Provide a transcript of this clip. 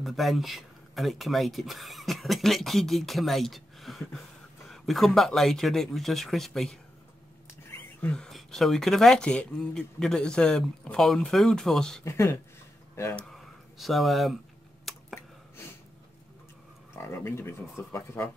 The bench, and it came out. It literally did come out. We come back later and it was just crispy. So we could have ate it and did it as a foreign food for us. Yeah. So, I got winter and stuff back as well.